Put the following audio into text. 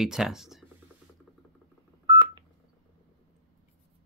Test.